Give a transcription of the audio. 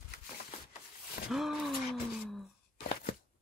Oh.